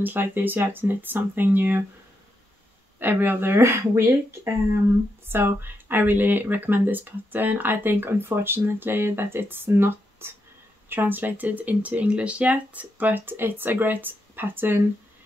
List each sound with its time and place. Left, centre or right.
0.0 s speech: right
3.0 s speech: right